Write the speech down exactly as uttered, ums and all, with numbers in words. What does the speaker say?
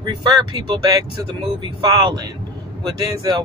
Refer people back to the movie Fallen with Denzel.